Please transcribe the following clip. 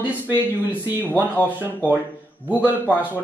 On this page you will see one option called Google Password.